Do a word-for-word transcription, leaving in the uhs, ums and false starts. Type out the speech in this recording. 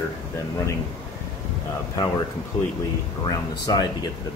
Than running uh, power completely around the side to get to the